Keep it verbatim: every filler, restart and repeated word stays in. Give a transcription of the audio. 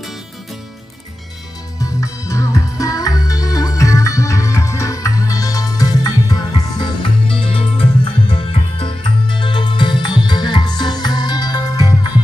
Rong taun ngambani kembang di mangsa.